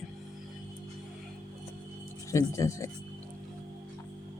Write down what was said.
সূর্য।